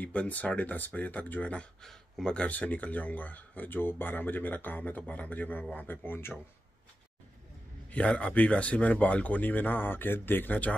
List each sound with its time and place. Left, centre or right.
0.0 s speech: left
1.8 s speech: centre
2.3 s speech: left
7.9 s speech: left